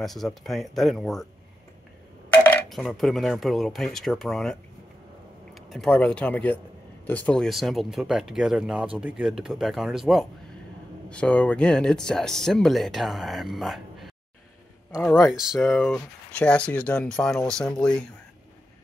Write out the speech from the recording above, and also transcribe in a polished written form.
Messes up the paint. That didn't work. So I'm going to put them in there and put a little paint stripper on it. And probably by the time I get this fully assembled and put back together, the knobs will be good to put back on it as well. So again, it's assembly time. All right, so chassis is done final assembly.